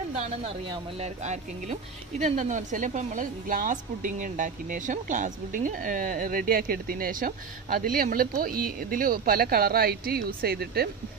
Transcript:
എന്താണെന്ന് അറിയാമോ എല്ലാവർക്കും ആർക്കെങ്കിലും? ഇതെന്താണെന്ന് വെച്ചാൽ ഇപ്പോൾ നമ്മൾ ഗ്ലാസ് പുഡിങ് ഉണ്ടാക്കിയതിന് ശേഷം, ഗ്ലാസ് പുഡിങ് റെഡിയാക്കി എടുത്തതിന് ശേഷം അതിൽ നമ്മളിപ്പോൾ ഈ ഇതിൽ പല കളറായിട്ട് യൂസ് ചെയ്തിട്ട്